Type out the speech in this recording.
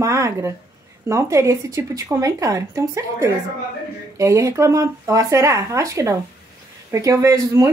Magra, não teria esse tipo de comentário, tenho certeza. Eu ia reclamar. Ó, será? Acho que não. Porque eu vejo